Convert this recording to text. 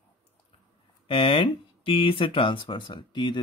And T is a transversal. T is a